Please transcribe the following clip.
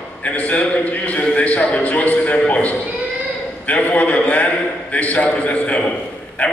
And instead of confusion, they shall rejoice in their portion. Therefore their land they shall possess double.